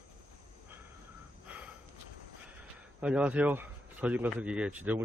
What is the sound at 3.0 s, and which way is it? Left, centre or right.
A man's voice, centre.